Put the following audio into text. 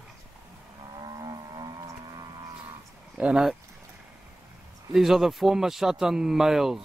And these are the former Shatan males.